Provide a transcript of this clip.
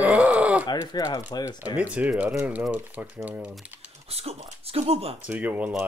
I already forgot how to play this game. Me too. I don't know what the fuck's going on. Scuba, scuba. So you get one life.